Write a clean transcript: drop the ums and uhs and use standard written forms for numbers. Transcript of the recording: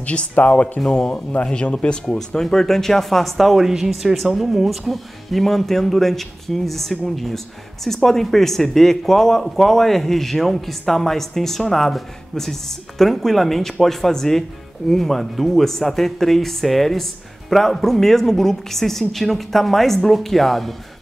Distal aqui na região do pescoço. Então o importante é afastar a origem e inserção do músculo e mantendo durante 15 segundinhos. Vocês podem perceber qual é a região que está mais tensionada. Vocês tranquilamente podem fazer uma, duas, até três séries para o mesmo grupo que vocês sentiram que está mais bloqueado.